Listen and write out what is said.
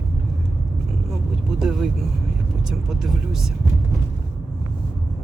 Мабуть, буде видно. Я потім подивлюся.